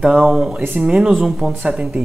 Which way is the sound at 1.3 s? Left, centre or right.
Centre.